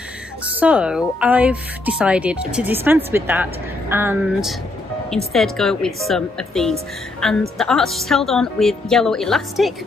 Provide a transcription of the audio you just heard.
So I've decided to dispense with that and instead go with some of these. And the art's just held on with yellow elastic.